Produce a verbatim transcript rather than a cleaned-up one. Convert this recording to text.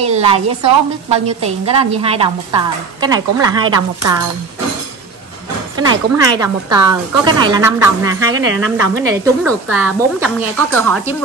Là vé số không biết bao nhiêu tiền, cái đó là như hai đồng một tờ. Cái này cũng là hai đồng một tờ. Cái này cũng hai đồng một tờ. Có cái này là năm đồng nè, hai cái này là năm đồng, cái này là trúng được bốn trăm ngàn, có cơ hội chiếm.